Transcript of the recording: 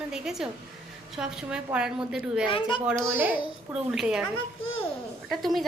দেখেছো, সব সময় পড়ার মধ্যে ডুবে আছে, বড় হলে পুরো উল্টে যাবে। ওটা তুমি।